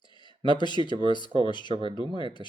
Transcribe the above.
Напишіть обов'язково, що ви думаєте.